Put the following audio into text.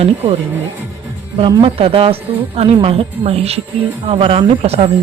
అని కోరింది. బ్రహ్మ తదాస్తు అని మహిషికి ఆ వరాన్ని ప్రసాదించాడు.